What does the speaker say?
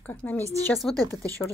На месте. Сейчас вот этот еще.